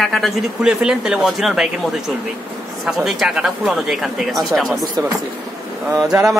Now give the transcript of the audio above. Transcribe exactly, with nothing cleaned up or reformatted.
চাকাটা যদি খুলে ফেলেন তাহলে অরিজিনাল বাইকের মধ্যে চলবে। সাপোজ এই চাকাটা খুলানো যায় এখান থেকে, সিস্টেম আছে। বুঝতে পারছি। যারা।